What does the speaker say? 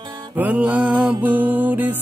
Berlabuh di.